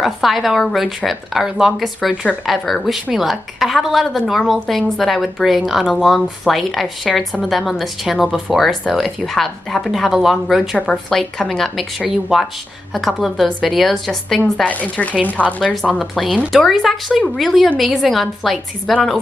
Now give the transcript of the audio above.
A 5-hour road trip, our longest road trip ever. Wish me luck. I have a lot of the normal things that I would bring on a long flight. I've shared some of them on this channel before, so if you happen to have a long road trip or flight coming up, make sure you watch a couple of those videos, just things that entertain toddlers on the plane. Dory's actually really amazing on flights. He's been on